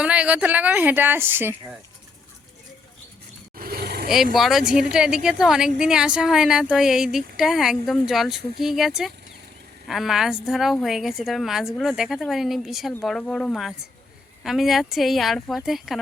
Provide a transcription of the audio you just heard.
তোমরা এগোতে লাগো, আমি হেঁটে আসছি। এই বড় ঝিলটা এদিকে তো অনেক দিনই আসা হয় না, তো এই দিকটা একদম জল শুকিয়ে গেছে আর মাছ ধরাও হয়ে গেছে। তবে মাছগুলো দেখাতে পারিনি, বিশাল বড় বড় মাছ। আমি যাচ্ছি এই আড় পথে, কারণ।